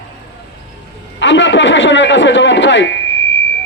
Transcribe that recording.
আমরা প্রশাসনের কাছে জবাব চাই।